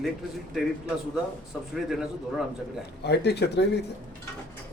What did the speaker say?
Electricity टेरिफला सुद्धा subsidy देण्याचं धोरण आमच्याकडे आहे. IT क्षेत्र येईल इथे.